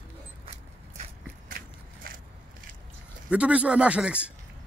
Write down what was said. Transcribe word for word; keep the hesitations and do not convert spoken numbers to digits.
Mets tomber sur la marche, Alex.